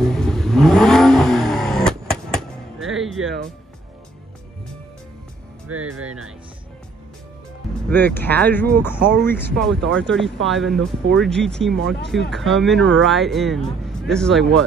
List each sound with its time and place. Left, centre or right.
0.0 s vehicle: centre
5.7 s music: right
7.9 s speech: centre
9.0 s speech: right
9.3 s speech: centre